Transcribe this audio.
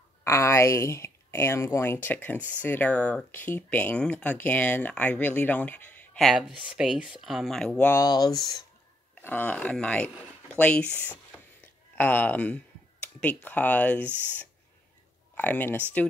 I am going to consider keeping. Again, I really don't have space on my walls, on my place, because I'm in a studio.